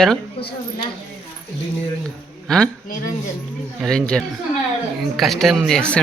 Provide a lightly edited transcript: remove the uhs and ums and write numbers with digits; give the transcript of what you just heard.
ఆ? నిరంజన్. నిరంజన్ కష్టం చేస్తుండు.